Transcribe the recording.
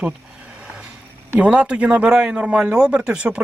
Тут. І вона тоді набирає нормальні оберти, все.